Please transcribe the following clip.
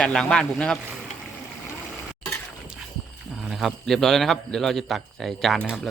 หลังบ้านผมนะครับ นะครับ เรียบร้อยแล้วนะครับ เดี๋ยวเราจะตักใส่จานนะครับ